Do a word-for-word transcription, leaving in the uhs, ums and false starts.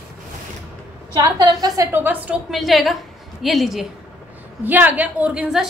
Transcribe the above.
चार कलर का सेट होगा, स्टॉक मिल जाएगा। ये लीजिए, ये आ गया ऑर्गेन्जा।